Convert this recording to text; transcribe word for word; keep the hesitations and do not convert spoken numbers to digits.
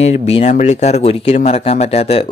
ബീനാമ്പള്ളിക്കാർക്ക് ഒരിക്കലും മറക്കാൻ പറ്റാത്ത.